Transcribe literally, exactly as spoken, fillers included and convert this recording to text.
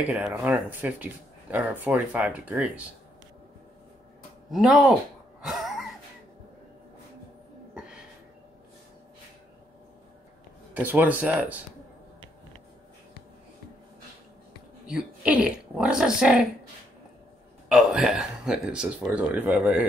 It at a hundred fifty or forty-five degrees. No! That's what it says. You idiot! What does it say? Oh yeah, it says four twenty-five right here.